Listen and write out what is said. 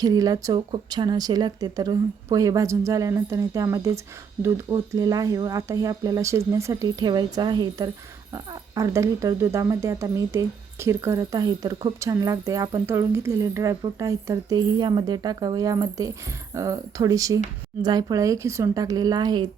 खिरीला चव खूप छान असे लागते. तर पोहे भाजून झाल्यानंतर त्यामध्येच दूध ओतलेलं आहे व आता हे आपल्याला शिजण्यासाठी ठेवायचं आहे. तर अर्धा लिटर दुधामध्ये आता मी ते खीर करत आहे. तर खूप छान लागते. आपण तळून घेतलेले ड्रायफ्रूट आहेत तर तेही यामध्ये टाकावं. यामध्ये थोडीशी जायफळही खिसून टाकलेलं आहे.